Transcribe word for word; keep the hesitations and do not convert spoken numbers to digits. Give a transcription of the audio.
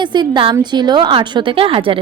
এসির দাম ছিল আটশো থেকে হাজার।